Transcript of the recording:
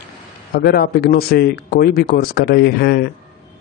अगर आप इग्नू से कोई भी कोर्स कर रहे हैं।